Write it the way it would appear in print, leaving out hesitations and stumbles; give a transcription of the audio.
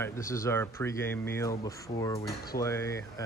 All right, this is our pregame meal before we play.